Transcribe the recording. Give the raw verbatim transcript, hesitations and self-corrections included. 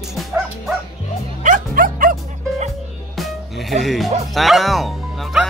Sao? Làm sao?